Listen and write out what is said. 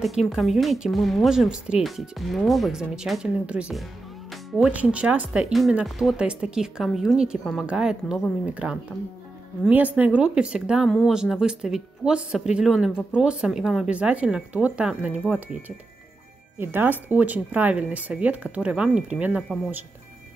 Таким комьюнити мы можем встретить новых замечательных друзей. Очень часто именно кто-то из таких комьюнити помогает новым иммигрантам. В местной группе всегда можно выставить пост с определенным вопросом, и вам обязательно кто-то на него ответит и даст очень правильный совет, который вам непременно поможет.